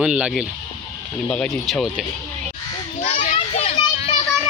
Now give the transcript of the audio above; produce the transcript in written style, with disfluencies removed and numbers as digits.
मन लागेल आणि बघायची इच्छा होते.